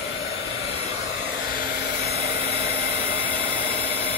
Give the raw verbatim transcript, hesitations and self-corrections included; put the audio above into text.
(no speech)